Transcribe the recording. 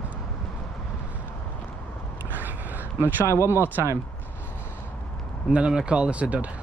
I'm going to try one more time and then I'm going to call this a dud.